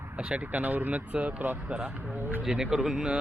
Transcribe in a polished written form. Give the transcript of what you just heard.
अशा ठिकाणावरूनच क्रॉस करा, जेणेकरून.